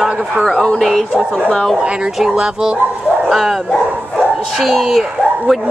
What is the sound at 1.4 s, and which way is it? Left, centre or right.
Speech, left.